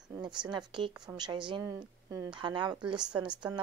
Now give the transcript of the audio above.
نفسنا في كيك، فمش عايزين هنعمل لسه نستنى.